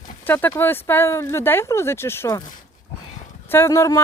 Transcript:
Це так ВСП людей грузить чи що? Це нормально.